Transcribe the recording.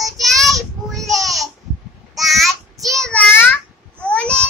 যাই ভুলে, তার চেয়ে বা মনে।